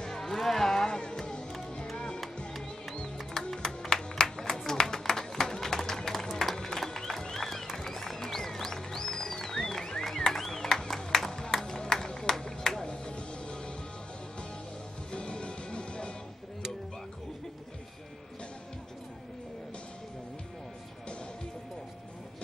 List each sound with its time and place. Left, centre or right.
0.2 s music: centre
0.8 s music: left
3.3 s music: left
4.6 s a sound: centre
6.1 s a sound: centre
6.5 s music: centre
10.1 s a sound: centre
12.8 s music: left
15.0 s music: left